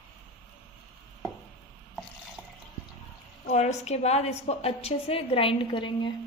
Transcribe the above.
और उसके बाद इसको अच्छे से ग्राइंड करेंगे।